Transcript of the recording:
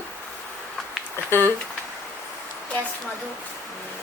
S Madhu.